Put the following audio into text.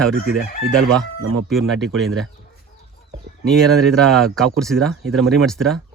ಯಾವ ರೀತಿ ಇದೆ ಇದಲ್ವಾ ನಮ್ಮ ಪ್ಯೂರ್ ನಾಟಿ ಕೋಳಿ ಅಂದರೆ. ನೀವೇನಾದ್ರೂ ಈ ಥರ ಕಾವು ಕೂರಿಸಿದ್ರಾ, ಈ ಥರ ಮರಿ ಮಾಡಿಸ್ತೀರಾ?